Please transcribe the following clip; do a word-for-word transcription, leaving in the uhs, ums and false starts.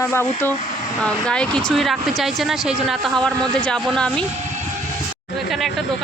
বাবু তো গায়ে কিছুই রাখতে চাইছে না, সেই জন্য এত হাওয়ার মধ্যে যাব না আমি। তো এখানে একটা দোকান।